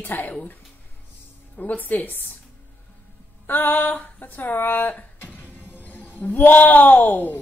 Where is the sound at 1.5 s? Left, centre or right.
Left.